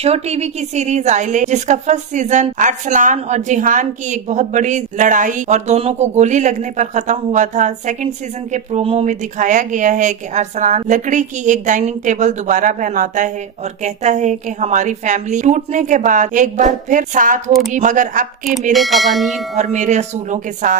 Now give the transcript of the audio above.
Show TV की series आइले, जिसका फर्स्ट सीजन अरसलान और जिहान की एक बहुत बड़ी लड़ाई और दोनों को गोली लगने पर खत्म हुआ था। सेकंड सीजन के प्रोमो में दिखाया गया है कि अरसलान लकड़ी की एक डाइनिंग टेबल दोबारा बनाता है और कहता है कि हमारी फैमिली टूटने के बाद एक बार फिर साथ होगी, मगर अब के मेरे कवानीन और मेरे असूलों के साथ।